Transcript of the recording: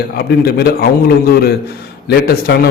அப்படின்ற மாதிரி அவங்களும் வந்து ஒரு லேட்டஸ்டான.